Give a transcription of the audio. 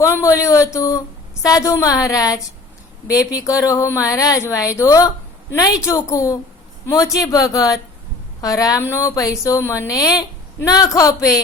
કોણ બોલ્યું હતું? સાધુ મહારાજ. બેફિકર રહો મહારાજ, વાયદો નહીં ચૂકું. મોચી ભગત, હરામનો પૈસો મને ન ખપે.